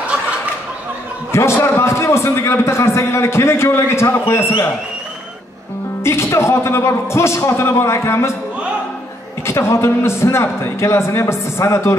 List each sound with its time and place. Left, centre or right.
1.3 s a man's voice: left
6.0 s a man's voice: left
9.5 s a man's voice: left